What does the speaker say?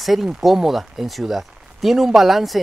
Ser incómoda en ciudad. Tiene un balance.